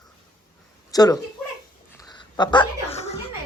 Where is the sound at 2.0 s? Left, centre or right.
Centre.